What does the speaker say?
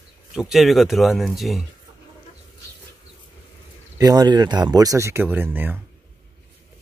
쪽제비가 들어왔는지 병아리를 다 몰살시켜 버렸네요.